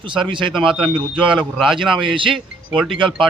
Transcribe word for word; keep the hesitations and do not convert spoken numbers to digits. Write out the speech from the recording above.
Service అయితే మాత్రం మీరు ఉద్యోగాలకు రాజీనామా చేసి పొలిటికల్ పార్టీ.